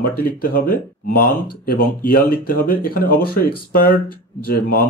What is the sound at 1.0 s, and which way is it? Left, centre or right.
Speech, left.